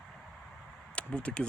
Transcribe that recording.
Був такий.